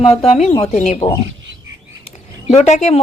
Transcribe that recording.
মতো আমি মথে নেব। ডোটাকে।